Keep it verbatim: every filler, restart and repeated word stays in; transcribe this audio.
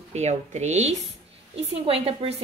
P O três e cinquenta por cento.